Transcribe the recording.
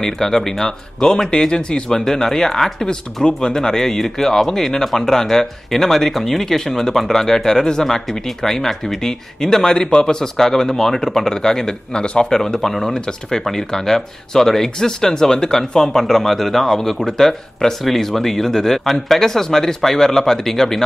பண்ணியிருக்காங்க அப்படின்னா, government agencies வந்து நிறைய ஆக்டிவிஸ்ட் குரூப் வந்து நிறைய இருக்கு, அவங்க என்னென்ன பண்றாங்க, என்ன மாதிரி கம்யூனிகேஷன் வந்து பண்றாங்க, terrorism activity, crime activity, இந்த மாதிரி பர்பசஸ்க்காக வந்து மானிட்டர் பண்றதுக்காக இந்த நாங்க சாஃப்ட்வேர் வந்து பண்ணணும்னு ஜஸ்டிஃபை பண்ணியிருக்காங்க. ஸோ அதோட எக்ஸிஸ்டன்ஸை வந்து கன்ஃபார்ம் பண்ற மாதிரி தான் அவங்க கொடுத்த பிரஸ் ரிலீஸ் வந்து இருந்தது. அண்ட் பெகசஸ் மாதிரி ஸ்பைவேர்லாம் பார்த்துட்டீங்க அப்படின்னா